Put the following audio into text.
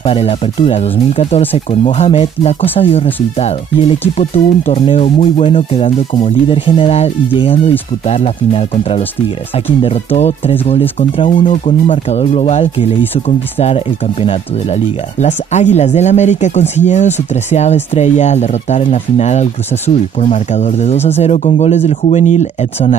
Para la Apertura 2014 con Mohamed, la cosa dio resultado y el equipo tuvo un torneo muy bueno, quedando como líder general y llegando a disputar la final contra los Tigres, a quien derrotó 3 goles contra 1 con un marcador global que le hizo conquistar el campeonato de la liga. Las Águilas del América consiguieron su 13ª estrella al derrotar en la final al Cruz Azul por marcador de 2-0 con goles del juvenil Edson.